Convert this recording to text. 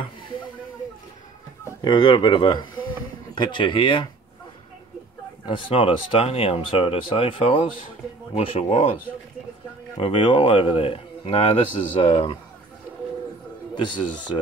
Yeah, we've got a bit of a picture here. That's not Estonia, I'm sorry to say, fellas. Wish it was. We'll be all over there. No, this is.